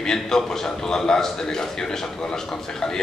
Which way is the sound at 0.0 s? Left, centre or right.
Left.